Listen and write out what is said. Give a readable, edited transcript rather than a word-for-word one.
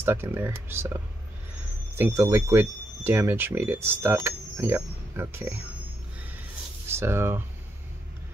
Stuck in there, so I think the liquid damage made it stuck. Yep, okay. So.